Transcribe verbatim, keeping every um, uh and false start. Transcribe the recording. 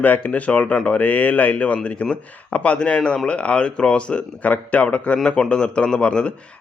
ബാക്കിന്റെ shoulder ഉണ്ടോ ഒരേ ലൈനിൽ വന്നിരിക്കുന്നത്. അപ്പോൾ അതിനാണ് നമ്മൾ ആ ഒരു ക്രോസ് കറക്റ്റ് അവിടെ തന്നെ കൊണ്ട് നിർത്തണം എന്ന് പറഞ്ഞത്.